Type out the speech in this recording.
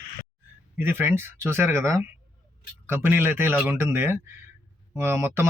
ఇది ఫ్రెండ్స్ చూశారు కదా, కంపెనీలో అయితే ఇలాగ ఉంటుంది మొత్తం.